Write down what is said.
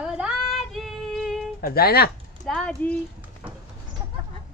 दाजी. जाय ना. दाजी.